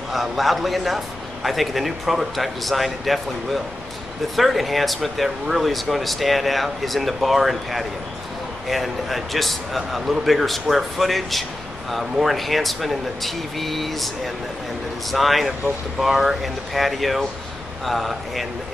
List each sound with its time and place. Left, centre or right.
0.1 s a man's voice: centre